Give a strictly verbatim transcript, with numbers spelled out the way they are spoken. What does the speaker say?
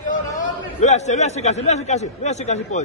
Lyö se, lyö se käsi, lyö se käsi, lyö se käsi pois.